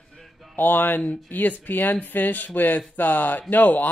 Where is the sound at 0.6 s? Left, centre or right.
Left.